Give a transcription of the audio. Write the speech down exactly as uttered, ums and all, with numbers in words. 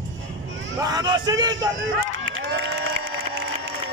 ¡Vamos, Ibiza arriba!